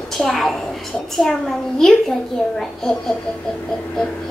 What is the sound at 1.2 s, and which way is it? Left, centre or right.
Speech, centre.